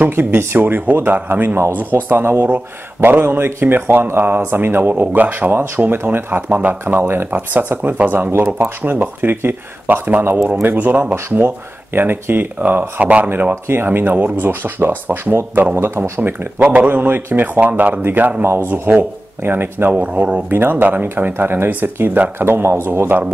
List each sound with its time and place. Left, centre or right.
0.0 s speech: right
4.9 s speech: right
6.5 s speech: right
7.0 s speech: right
7.2 s speech: right
8.3 s speech: right
11.3 s speech: right
19.9 s speech: right